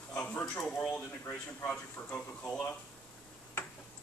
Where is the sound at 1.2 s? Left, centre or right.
Centre.